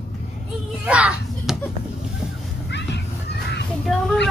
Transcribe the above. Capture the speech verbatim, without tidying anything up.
Yeah.